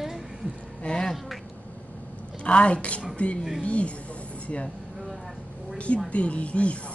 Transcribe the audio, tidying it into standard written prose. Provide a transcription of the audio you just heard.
É. Ai, que delícia! Que delícia!